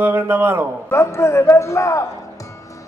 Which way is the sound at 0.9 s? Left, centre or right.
Left.